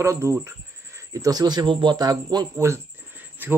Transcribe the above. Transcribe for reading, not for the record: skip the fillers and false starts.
Produto. Então, se você for botar alguma coisa, se for